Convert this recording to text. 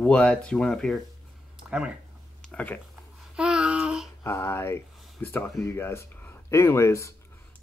What? You want up here? Come here. Okay. Hi. He's talking to you guys. Anyways,